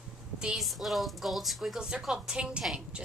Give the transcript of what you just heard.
These little gold squiggles, they're called Tingtang,